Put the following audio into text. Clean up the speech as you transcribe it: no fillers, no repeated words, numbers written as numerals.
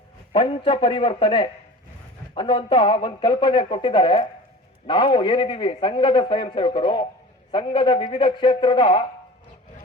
ಪಂಚ ಪರಿವರ್ತನೆ ಅನ್ನುವಂತ ಒಂದು ಕಲ್ಪನೆ ಕೊಟ್ಟಿದ್ದಾರೆ. ನಾವು ಏನಿದೀವಿ, ಸಂಘದ ಸ್ವಯಂ ಸೇವಕರು, ಸಂಘದ ವಿವಿಧ ಕ್ಷೇತ್ರದ.